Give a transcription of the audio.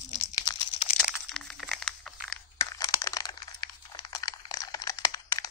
(no speech)